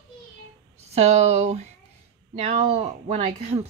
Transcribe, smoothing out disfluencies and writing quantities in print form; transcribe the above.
So now when I come